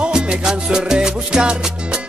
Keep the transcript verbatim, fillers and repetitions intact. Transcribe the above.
Me canso de rebuscar.